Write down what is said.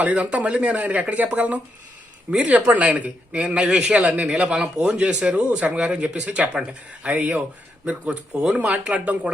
ఇదంతా మళ్ళీ నేను ఆయనకి ఎక్కడ చెప్పగలను? మీరు చెప్పండి ఆయనకి, నేను నా విషయాలన్నీ ఇలా పలానా ఫోన్ చేశారు శర్మ గారు అని చెప్పేసి చెప్పండి. అయ్యో మీరు కొంచెం ఫోన్ మాట్లాడడం కూడా.